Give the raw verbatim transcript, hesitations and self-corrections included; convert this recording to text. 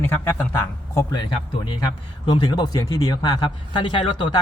นะครับแอปต่างๆ ครบเลยนะครับตัวนี้ครับรวมถึงระบบเสียงที่ดีมากๆครับท่านที่ใช้รถโตโยต้า